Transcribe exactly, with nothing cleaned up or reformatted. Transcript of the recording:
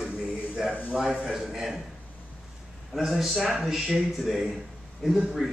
Me that life has an end. And as I sat in the shade today, in the breeze,